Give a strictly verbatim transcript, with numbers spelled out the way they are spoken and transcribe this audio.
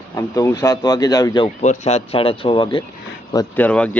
આમ તો હું સાત વાગે જ આવી જાઉં ઉપર, સાત સાડા છ વાગે. અત્યારે વાગ્યા.